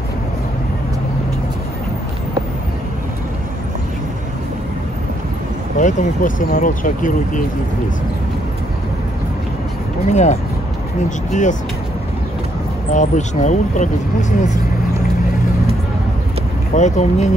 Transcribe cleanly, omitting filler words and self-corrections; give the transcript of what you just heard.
Поэтому, Костя, народ шокирует ездить здесь. У меня не GTS, а обычная ультра без гусениц. Поэтому мне не